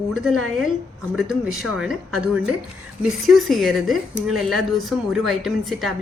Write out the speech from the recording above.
കൂടുതലായാൽ അമൃതും വിഷമാണ്. അതുകൊണ്ട് മിസ്യൂസ് ചെയ്യരുത്. നിങ്ങൾ എല്ലാ ദിവസവും ഒരു vitamin C tablet.